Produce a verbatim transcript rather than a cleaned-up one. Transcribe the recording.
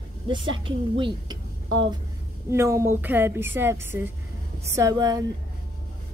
The second week of normal Kirkby services. So um,